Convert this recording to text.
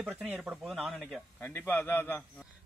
பிரச்சனை ஏற்பட போகுதுன்னு நான் நினைக்கிறேன். கண்டிப்பா அதான்.